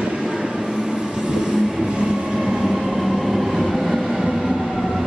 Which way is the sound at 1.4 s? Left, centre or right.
Centre.